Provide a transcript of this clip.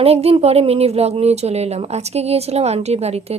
অনেকদিন পরে mini vlog নিয়ে চলে এলাম। আজকে গিয়েছিলাম আন্টির বাড়িতে।